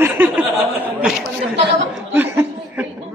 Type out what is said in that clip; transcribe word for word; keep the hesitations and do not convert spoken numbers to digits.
Dalawa.